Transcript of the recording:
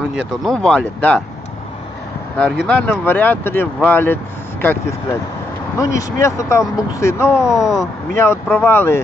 Нету. Ну, валит, да. На оригинальном вариаторе валит, как тебе сказать. Ну, не с места там буксы, но у меня вот провалы.